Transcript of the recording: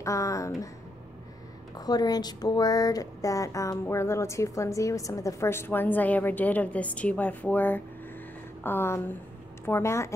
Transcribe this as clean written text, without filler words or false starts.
Quarter-inch board that were a little too flimsy with some of the first ones I ever did of this 2x4 format.